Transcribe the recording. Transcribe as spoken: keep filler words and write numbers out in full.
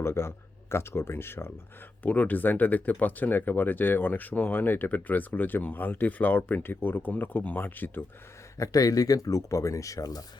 লাগা কাজ করবে ইনশাআল্লাহ। পুরো ডিজাইনটা দেখতে পাচ্ছেন একেবারে যে অনেক সময় হয় না এই টাইপের ড্রেসগুলো যে multi flower print, ঠিক ওরকম না, খুব মার্জিত একটা এলিগেন্ট লুক পাবেন ইনশাআল্লাহ।